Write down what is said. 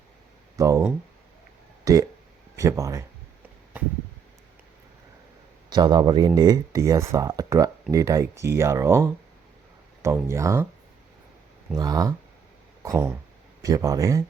3 1ဖြစ်ပါတယ်။ကြာသပတေးနေ့တရက်စာအတွက်နေ့တိုက်ကီးရတော့3 5 ခွန်ဖြစ်ပါတယ်။